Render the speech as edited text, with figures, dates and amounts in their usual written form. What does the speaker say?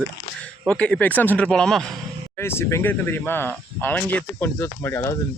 Okay, இப்போ exam centre போகலாமா? Guys, இப்போ எங்கே இருக்குன்னு தெரியுமா? அலங்கியத்துக்கு கொஞ்சம் தூரத்துக்கு முன்னாடி, அதாவது.